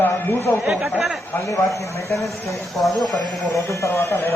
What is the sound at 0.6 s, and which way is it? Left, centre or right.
Speech, centre.